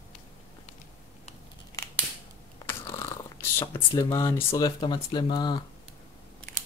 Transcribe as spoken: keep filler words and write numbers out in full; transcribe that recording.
המצלמה, אני שורף את המצלמה.